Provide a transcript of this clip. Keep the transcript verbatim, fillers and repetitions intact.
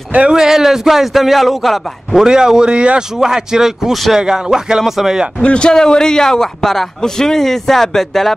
Ee wixii la isku haysta miyaa lagu kala baxay? Waryaa, wariyaashu waxa jiray kuu sheegaan, wax kale ma sameeyaan. Bulshada weriyaa wax bara, bushimihiisaa bedela.